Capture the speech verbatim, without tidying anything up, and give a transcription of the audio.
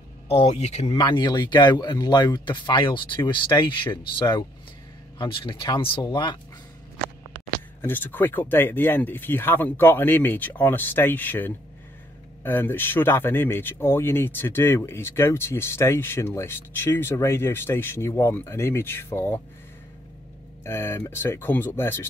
Or you can manually go and load the files to a station. So I'm just gonna cancel that. And just a quick update at the end, if you haven't got an image on a station um, that should have an image, all you need to do is go to your station list, choose a radio station you want an image for, um, so it comes up there, so it's